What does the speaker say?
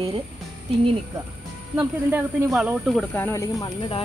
വേര് തിങ്ങി നിൽക്കുക. നമുക്കിതിന്റെ അകത്ത് ഇനി വളമിട്ട് കൊടുക്കാനോ അല്ലെങ്കിൽ മണ്ണിടാനോ.